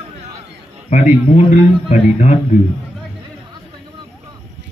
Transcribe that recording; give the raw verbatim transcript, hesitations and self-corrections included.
பதிமூன்று பதினான்கு.